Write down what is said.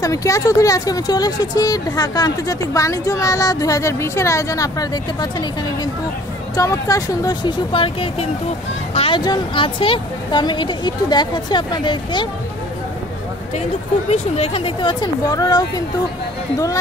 আমি কেয়া চৌধুরী, আজকে আমি চলে এসেছি ঢাকা আন্তর্জাতিক বাণিজ্য মেলা 2020-এর আয়োজন। আপনারা দেখতে পাচ্ছেন এখানে কিন্তু চমৎকার সুন্দর শিশু পার্কের কিন্তু আয়োজন আছে। তো আমি এটা একটু দেখাচ্ছি আপনাদেরকে, এটা কিন্তু খুবই সুন্দর। এখানে দেখতে পাচ্ছেন বড়রাও কিন্তু দোলনা।